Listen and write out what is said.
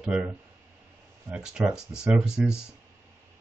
Software extracts the surfaces.